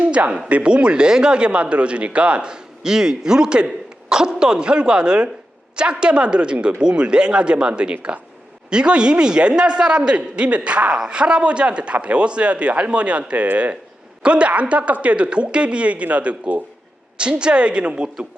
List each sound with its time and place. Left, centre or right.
0.0 s a man's voice: right
17.2 s a man's voice: right